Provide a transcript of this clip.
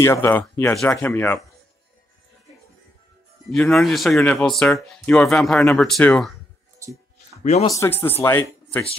Me up though. Yeah, Jack hit me up. You don't need to show your nipples, sir. You are vampire number 2. We almost fixed this light fixture.